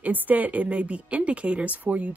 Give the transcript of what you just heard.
Instead, it may be indicators for you